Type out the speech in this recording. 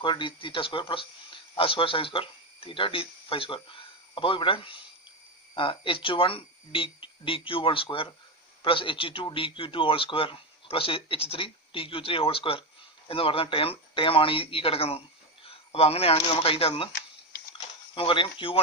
Square d theta square plus r square sine square theta d phi square. അപ്പോൾ ഇവിടെ h1 dq1 square plus h2 dq2 whole square plus h3 dq3 whole square എന്ന് പറഞ്ഞ ടേമാണ് ഈ കിടക്കുന്നത്. അപ്പോൾ അങ്ങനെയാണെങ്കിൽ നമുക്ക് അതിന്റെ അന്ന് നമുക്കറിയാം ക്യൂ.